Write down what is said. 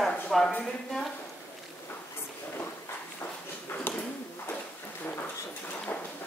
Два бюллетня.